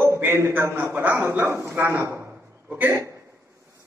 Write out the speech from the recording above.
Bend करना पड़ा, मतलब झुकाना पड़ा। ओके।